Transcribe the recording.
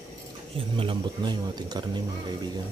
Yan, malambot na yung ating karne mga kaibigan.